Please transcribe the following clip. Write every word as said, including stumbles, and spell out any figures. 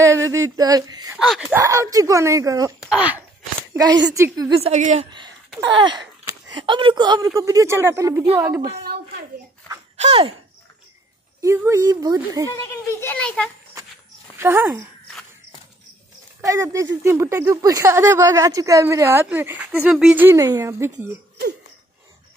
आ, आ, चीकू नहीं करो। आ, गाइस चीकू गुस्सा गया। आ, अब रुको अब रुको, वीडियो चल रहा है, पहले वीडियो आगे बढ़। है ये वो ये बहुत है, लेकिन बीजे नहीं था। कहाँ है गाइस? आप देख सकते हैं भुट्टा के ऊपर का आधा भाग आ चुका है मेरे हाथ में, जिसमें बीज ही नहीं है। आप देखिए।